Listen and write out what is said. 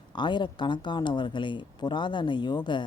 ஆயிரக்கணக்கானவர்களை புராதன யோக.